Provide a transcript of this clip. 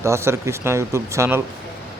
Dasari Krishna YouTube channel.